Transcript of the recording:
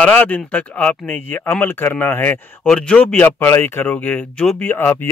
12 दिन तक आपने ये अमल करना है और जो भी आप पढ़ाई करोगे, जो भी आप ये।